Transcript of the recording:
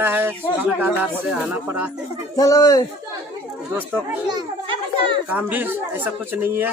है, सूचना के आधार से आना पड़ा। चलो दोस्तों, काम भी ऐसा कुछ नहीं है।